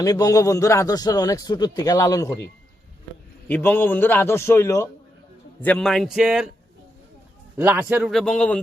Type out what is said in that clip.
আমি বঙ্গবন্ধুর আদর্শের অনেক ছোট থেকে লালন করি। এই বঙ্গবন্ধুর আদর্শ হইল যে মানুষের লাশের উপরে বঙ্গবন্ধু।